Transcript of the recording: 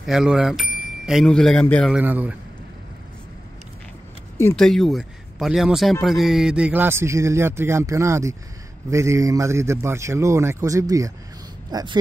E allora è inutile cambiare allenatore. Inter Juve, parliamo sempre dei classici degli altri campionati, vedi Madrid e Barcellona e così via.